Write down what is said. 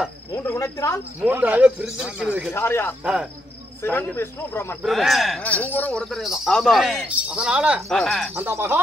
மூன்று குணத்தினால் மூன்றாக பிரிந்திருக்கிறீர்கள். யார் யார்? சிவன், விஷ்ணு, பிரம்மன். மூவரும் ஒருத்தரே தான். ஆமா. அதனால அந்த மகா